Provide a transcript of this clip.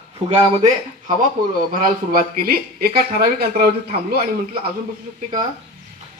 फुग्यामध्ये हवा भरायला सुरुवात केली. एका ठराविक अंतरावरती थांबलो आणि म्हटलं, अजून बसू शकते का?